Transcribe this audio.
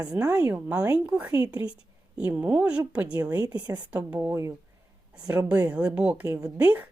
Знаю маленьку хитрість і можу поділитися з тобою. Зроби глибокий вдих.